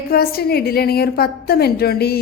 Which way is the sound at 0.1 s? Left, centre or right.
Left.